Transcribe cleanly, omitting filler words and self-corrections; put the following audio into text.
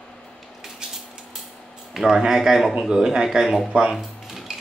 Rồi hai cây 1,5 phân, hai cây 1 phân.